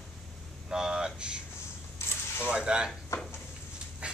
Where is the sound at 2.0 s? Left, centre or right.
Left.